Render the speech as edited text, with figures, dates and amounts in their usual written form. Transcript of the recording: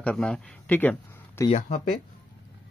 करना है, ठीक है। तो यहाँ पे।